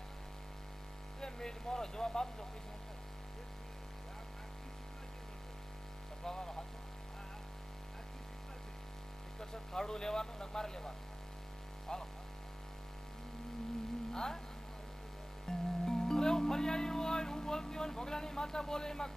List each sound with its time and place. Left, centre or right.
1.2 s speech: centre
6.2 s speech: centre
9.4 s speech: centre
14.1 s speech: centre
15.4 s music: centre